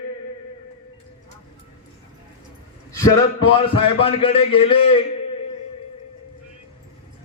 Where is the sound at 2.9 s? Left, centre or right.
Centre.